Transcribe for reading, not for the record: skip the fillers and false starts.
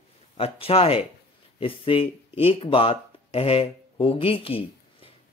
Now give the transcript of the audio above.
अच्छा है। इससे एक बात यह होगी कि।